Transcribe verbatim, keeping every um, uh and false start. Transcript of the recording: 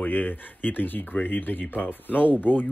Yeah, he think he great. He think he powerful. No, bro, you.